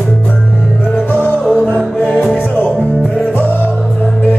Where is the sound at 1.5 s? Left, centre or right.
Left.